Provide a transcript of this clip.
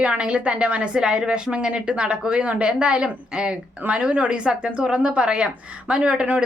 ആണെങ്കിൽ തന്റെ മനസ്സിലായൊരു വിഷമം ഇങ്ങനെ ഇട്ട് നടക്കുകയുന്നുണ്ട്. എന്തായാലും മനുവിനോട് ഈ സത്യം തുറന്ന് പറയാം. മനുവേട്ടനോട്.